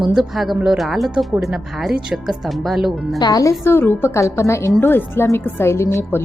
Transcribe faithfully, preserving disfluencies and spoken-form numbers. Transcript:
ముందు భాగంలో రాళ్లతో కూడిన భారీ చెక్క స్తంభాలు ఉన్నాయి. ప్యాలెస్ రూపకల్పన ఇండో ఇస్లామిక్ శైలిని.